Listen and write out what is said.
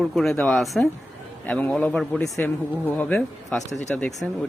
করে দেওয়া আছে এবং all over body same হুবহু হবে। ফার্স্টে যেটা দেখছেন।